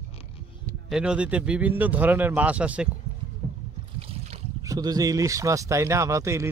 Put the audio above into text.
এই নদীতে বিভিন্ন ধরনের মাছ আছে, শুধু যে ইলিশ মাছ তাই না, আমরা তো ইলিশ।